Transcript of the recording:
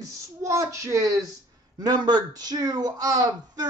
Swatches, number 2 of